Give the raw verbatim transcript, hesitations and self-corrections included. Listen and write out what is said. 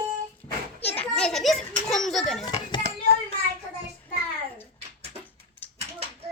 Yeter. Neyse, biz konumuza dönelim. Düzenliyorum arkadaşlar.